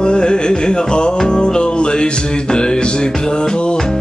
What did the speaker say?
On a lazy daisy petal.